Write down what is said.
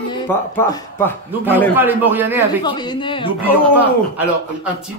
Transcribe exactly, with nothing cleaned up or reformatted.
Pas, pas, pas. N'oublions pas les Mauriennais avec. Mauriennais. N'oublions Oh pas. Alors, un petit,